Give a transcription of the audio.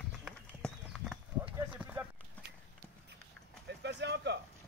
Ok, c'est plus. Laisse passer encore.